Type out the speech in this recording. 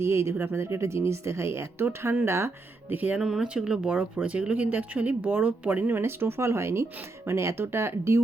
দিয়ে এই দেখুন আপনাদেরকে একটা জিনিস দেখাই, এত ঠান্ডা দেখে যেন মনে হচ্ছে এগুলো বরফ পড়েছে। এগুলো কিন্তু অ্যাকচুয়ালি বরফ পড়েনি, মানে স্নোফল হয়নি, মানে এতটা ডিউ।